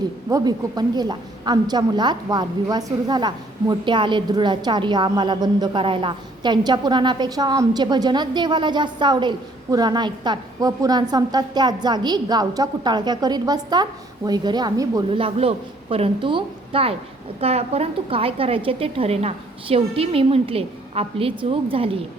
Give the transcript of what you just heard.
व भिकू पण गेला. आमच्या मुलात वादविवाद सुरू झाला. मोठे आले दृढाचार्य आम्हाला बंद करायला. त्यांच्या पुराणापेक्षा आमचे भजनच देवाला जास्त आवडेल. पुराण ऐकतात व पुराण संपतात त्याच जागी गावच्या कुटाळक्या करीत बसतात वगैरे आम्ही बोलू लागलो. परंतु काय करायचे ते ठरेना. शेवटी मी म्हटले, आपली चूक झाली.